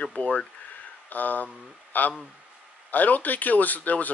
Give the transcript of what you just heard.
Fingerboard. I don't think there was a